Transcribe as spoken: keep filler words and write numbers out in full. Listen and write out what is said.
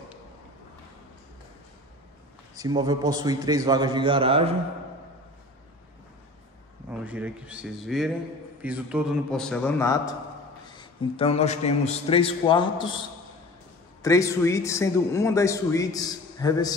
Esse imóvel possui três vagas de garagem. Vamos girar aqui para vocês verem. Piso todo no porcelanato. Então nós temos três quartos, três suítes, sendo uma das suítes revestida.